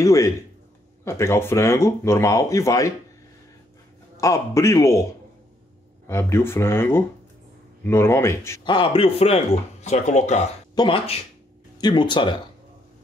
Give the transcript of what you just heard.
Ele. Vai pegar o frango normal e vai abri-lo. Abrir o frango normalmente. Ah, abrir o frango, você vai colocar tomate e mozzarella.